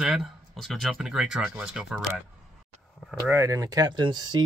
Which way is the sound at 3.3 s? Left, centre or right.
Centre.